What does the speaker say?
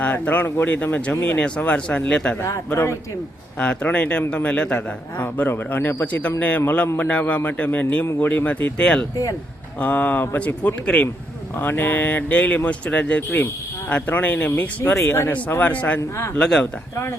આ ત્રણ ગોળી તમે જમીને સવાર સાંજ લેતા હતા, બરોબર? ત્રણેય ટાઈમ. હા, ત્રણેય ટાઈમ તમે લેતા હતા, હા, બરોબર. અને પછી તમને મલમ બનાવવા માટે મેં નીમ ગોળીમાંથી તેલ, તેલ, પછી ફૂટ ક્રીમ અને daily moisturiser cream, આ ત્રણેયને મિક્સ કરી અને સવાર સાંજ લગાવતા. ત્રણ.